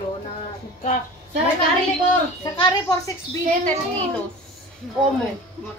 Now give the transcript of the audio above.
Sa Carrefour. Sa Carrefour 6 BD 10 kilos. Omo.